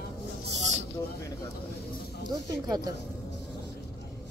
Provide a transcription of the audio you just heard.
दूध पीण खातर। दूध पीण खातर।